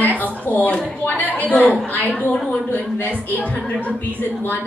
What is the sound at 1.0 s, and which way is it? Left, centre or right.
Speech, left.